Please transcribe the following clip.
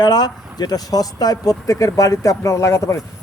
পেয়ারা, যেটা সস্তায় প্রত্যেকের বাড়িতে আপনারা লাগাতে পারেন।